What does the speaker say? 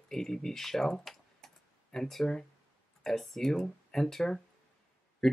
ADB shell, enter, su, enter. Your